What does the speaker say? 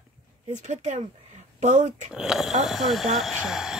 Let's put them both up for adoption.